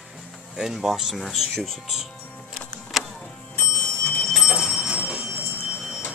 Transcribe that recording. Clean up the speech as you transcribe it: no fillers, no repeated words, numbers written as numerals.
In Boston, Massachusetts.